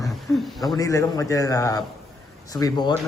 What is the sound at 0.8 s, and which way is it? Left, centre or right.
A man's voice, centre.